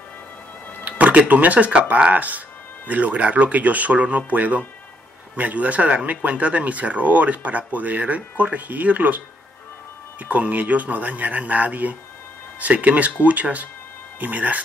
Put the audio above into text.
Porque tú me haces capaz de lograr lo que yo solo no puedo. Me ayudas a darme cuenta de mis errores para poder corregirlos y con ellos no dañar a nadie. Sé que me escuchas y me das